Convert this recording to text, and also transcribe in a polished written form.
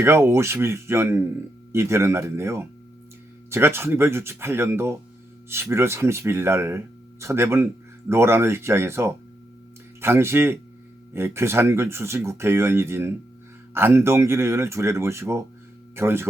제가 51주년이 되는 날인데요. 제가 1968년도 11월 30일 날 서대문 로라노 식장에서 당시 괴산군 출신 국회의원이신 안동진 의원을 주례로 모시고 결혼식.